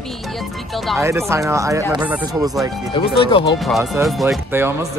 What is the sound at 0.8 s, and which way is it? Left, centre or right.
Speech, centre.